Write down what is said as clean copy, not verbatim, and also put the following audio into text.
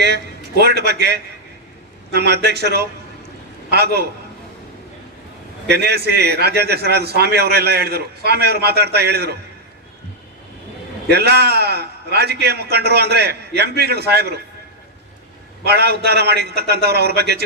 Court ಬಗ್ಗೆ ನಮ್ಮ ಅಧ್ಯಕ್ಷರು ಹಾಗೂ NAC ರಾಜ್ಯಾಧ್ಯಕ್ಷರಾದ ಸ್ವಾಮಿ ಅವರೆಲ್ಲ ಹೇಳಿದರು. ಸ್ವಾಮಿ ಅವರು ಮಾತಾಡ್ತಾ ಹೇಳಿದರು, ಎಲ್ಲ ರಾಜಕೀಯ ಮುಖಂಡರು ಅಂದ್ರೆ ಎಂಪಿಗಳು ಸಾಹೇಬರು ಬಹಳ ಉದ್ಧಾರ ಮಾಡಿರ್ತಕ್ಕಂಥವ್ರು, ಅವ್ರ ಬಗ್ಗೆ.